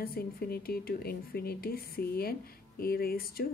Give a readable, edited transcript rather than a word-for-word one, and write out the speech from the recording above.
Infinity to infinity c n e raise to.